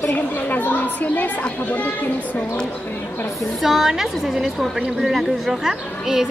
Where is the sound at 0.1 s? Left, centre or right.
Left.